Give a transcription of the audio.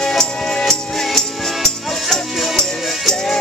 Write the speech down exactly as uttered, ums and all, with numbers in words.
I'll set you winter's day.